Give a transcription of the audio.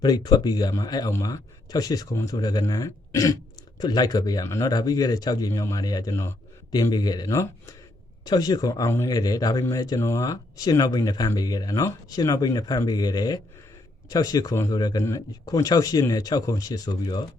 Break ထွက်ပြီးကမှအဲ့အောက်မှာ68ခွန်ဆိုတဲ့ဂဏန်းထွက်လိုက်ထွက်ပေးရမှာနော်ဒါပြီးခဲ့တဲ့6ကြိမ်မြောက်မှာတည်းကကျွန်တော်တင်းပေးခဲ့တယ်နော်68ခွန်အောင်ခဲ့တယ်ဒါပေမဲ့ကျွန်တော်ကရှင်းနောက်ပိတ်နဲ့ဖမ်းပေးခဲ့တယ်နော်ရှင်းနောက်ပိတ်နဲ့ဖမ်းပေးခဲ့တယ်68ခွန်ဆိုတဲ့ဂဏန်းခွန်68နဲ့6ခွန်8ဆိုပြီးတော့။